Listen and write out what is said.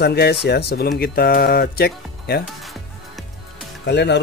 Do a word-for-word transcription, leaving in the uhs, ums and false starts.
Guys ya, sebelum kita cek ya, kalian harus